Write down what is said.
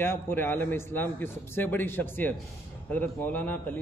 पूरे आलम इस्लाम की सबसे बड़ी शख्सियत हज़रत मौलाना।